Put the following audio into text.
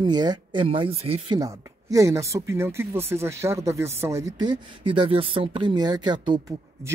é mais refinado. E aí, na sua opinião, o que vocês acharam da versão LT e da versão Premier, que é a topo de